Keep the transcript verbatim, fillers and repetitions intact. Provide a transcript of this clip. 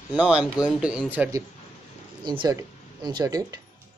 Now I'm going to insert the insert insert it.